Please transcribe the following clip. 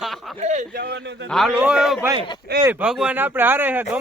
હાલો ભાઈ, એ ભગવાન આપણે હારે હે.